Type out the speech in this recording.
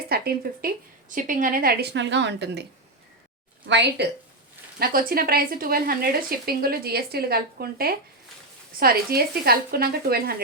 1350, shipping అనేది అడిషనల్గా ఉంటుంది. వైట్ నాకు వచ్చిన ప్రైస్ 1200, షిప్పింగులు జిఎస్టీలు కలుపుకుంటే, సారీ, జిఎస్టీ కలుపుకున్నాక 1200.